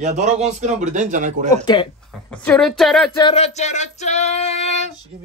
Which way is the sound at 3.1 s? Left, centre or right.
Centre.